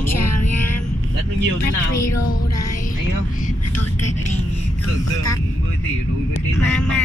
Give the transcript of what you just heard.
Chào nha. Đất nó nhiều thế nào? Video đây. Anh không? Và tôi kệ thì tưởng tượng 10 tỷ đối với Mama.